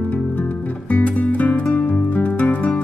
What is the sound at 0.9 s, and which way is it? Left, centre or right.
Music, left.